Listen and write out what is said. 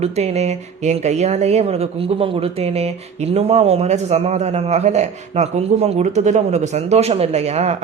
கொடுத்தேனே, என் கையாலேயே உனக்கு குங்குமம் கொடுத்தேனே, இன்னுமா உன் மனசு சமாதானமாகலை? நான் குங்குமம் கொடுத்ததுல உனக்கு சந்தோஷம் இல்லையா?